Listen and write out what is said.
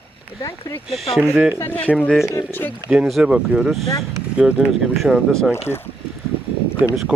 Ben kürekle kaldırdım. Sen hem Şimdi konuş hem çek. Denize bakıyoruz. Gördüğünüz gibi şu anda sanki temiz kum.